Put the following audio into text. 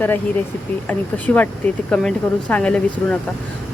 करा ही रेसिपी आणि कशी वाटते ते कमेंट करून सांगायला विसरू नका.